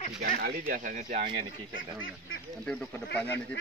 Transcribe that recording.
Tiga kali biasanya tiang niki kénten. Nanti untuk kedepannya niki.